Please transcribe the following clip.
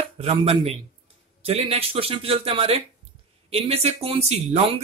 रंबन में। चलिए next question पे चलते हैं हमारे। इनमें से कौन सी